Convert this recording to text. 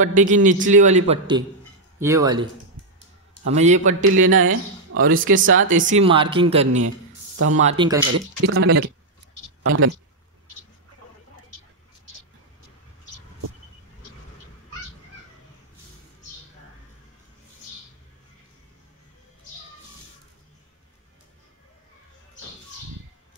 पट्टी की निचली वाली पट्टी, ये वाली, हमें ये पट्टी लेना है और इसके साथ इसकी मार्किंग करनी है। तो हम मार्किंग करेंगे।